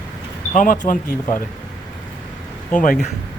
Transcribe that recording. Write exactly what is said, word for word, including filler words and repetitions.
How much one kilo, pare? Oh my God.